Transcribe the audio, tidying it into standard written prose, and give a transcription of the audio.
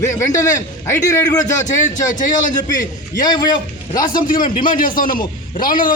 వెంటనే IT raid కూడా చేయాలని చెప్పి ఏఐవైఎఫ్ రాష్ట్ర సమితికి మేము డిమాండ్ చేస్తా ఉన్నాము. రానున్న.